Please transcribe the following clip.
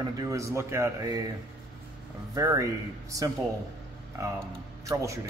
Going to do is look at a very simple troubleshooting.